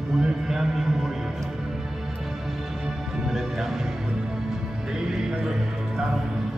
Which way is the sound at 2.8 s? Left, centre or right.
Centre.